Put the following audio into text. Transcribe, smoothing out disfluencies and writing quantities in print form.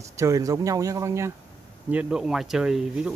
Trời giống nhau nhé các bác nhá. Nhiệt độ ngoài trời ví dụ.